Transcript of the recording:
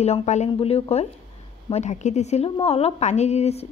তিলং পালেং বুলিও কয়। মই ঢাকি দিছিলোঁ, মই অলপ পানী দি।